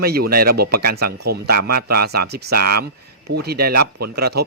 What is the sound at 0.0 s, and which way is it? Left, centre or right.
Speech, right.